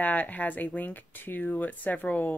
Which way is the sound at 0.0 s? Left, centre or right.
Left.